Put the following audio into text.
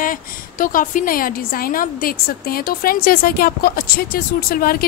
तो काफ़ी नया डिज़ाइन आप देख सकते हैं। तो फ्रेंड्स, जैसा कि आपको अच्छे अच्छे सूट सलवार के